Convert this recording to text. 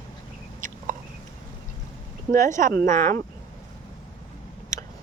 เนื้อฉ่ำน้ำ